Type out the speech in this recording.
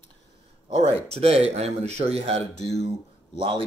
All right, today I am going to show you how to do